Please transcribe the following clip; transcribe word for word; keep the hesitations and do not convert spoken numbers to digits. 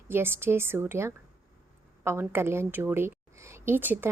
SJ సూర్య, పవన్ కళ్యాణ్ జోడీ. ఈ చిత్ర.